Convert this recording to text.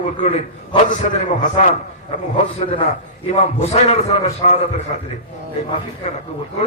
কবুল করলেন। হযরত সাইয়েদনা ইমাম হাসান এবং হযরত সাইয়েদনা ইমাম হুসাইন আলাইহিস সালামের শাহাদাতের খাতিরে এই মাহফিল খানা কবুল করে।